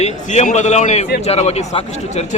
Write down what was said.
CM ಬದಲಾವಣೆ ವಿಚಾರವಾಗಿ ಸಾಕಷ್ಟು ಚರ್ಚೆ.